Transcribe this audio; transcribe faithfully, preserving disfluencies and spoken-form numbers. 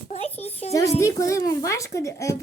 Завжди, коли вам важко, е,